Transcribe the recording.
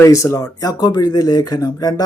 Praise Lord. യാക്കോബ് എഴുതിയ ലേഖനം 2-ാം.